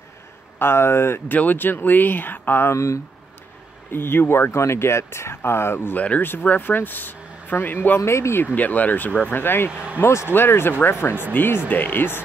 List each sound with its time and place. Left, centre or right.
0.6 s speech: left
1.3 s speech: left
2.7 s speech: left
3.9 s speech: left
5.9 s speech: left
8.0 s speech: left
8.5 s speech: left
9.7 s speech: centre
9.9 s speech: left